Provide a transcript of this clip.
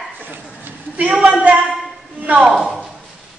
Do you want that? No.